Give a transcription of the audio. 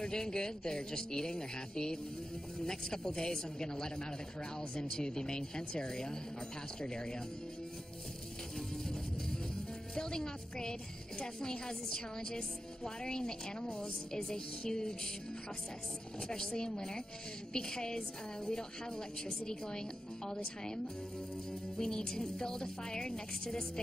They're doing good. They're just eating. They're happy. The next couple of days, I'm going to let them out of the corrals into the main fence area, our pastured area. Building off-grid definitely has its challenges. Watering the animals is a huge process, especially in winter, because we don't have electricity going all the time. We need to build a fire next to this big